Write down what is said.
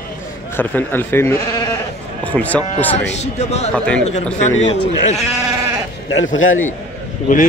خرفان 2075 قاطعين 2200. العلف غالي. قولي.